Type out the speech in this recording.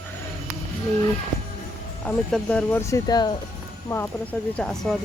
आणि आम्ही तर दरवर्षी त्या महाप्रसादीचा आस्वाद.